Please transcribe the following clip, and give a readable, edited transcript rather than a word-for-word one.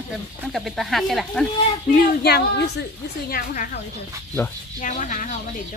แต่มันก็เป็นตาฮักแค่แหละมันอยู่ยางอยู่ซื้อยางมาหาเฮาเถอะ เหรอ ยางมาหาเฮามาเด่น